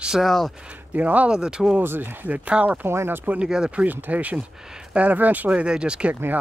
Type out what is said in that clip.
Excel, you know, all of the tools, the PowerPoint. I was putting together presentations, and eventually they just kicked me out.